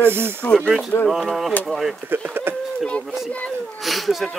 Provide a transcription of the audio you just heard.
Le but, non, non, non, allez. C'est bon, merci. Le but de cette